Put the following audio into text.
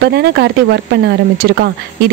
இப்போதானே கார்த்தி ஒர்க் பண்ண ஆரம்பிச்சிருக்கான், இது.